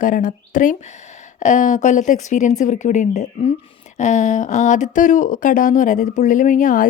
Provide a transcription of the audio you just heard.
ആൾക്കാരാണ്. അത്രയും കൊല്ലത്തെ എക്സ്പീരിയൻസ് ഇവർക്കിവിടെ ഉണ്ട്. ആദ്യത്തെ ഒരു കട എന്ന് പറയുന്നത്, അതായത് പുള്ളിൽ വിഴുങ്ങിയ.